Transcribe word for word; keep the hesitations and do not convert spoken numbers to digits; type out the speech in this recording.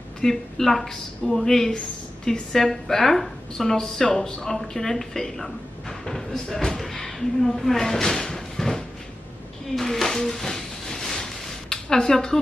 Typ lax och ris till Sebbe. Och så någon sås av gräddfilen. Just det. Det är något med. Kiwis. Alltså jag tror.